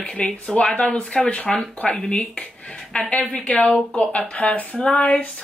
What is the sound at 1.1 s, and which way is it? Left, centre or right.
Speech, left.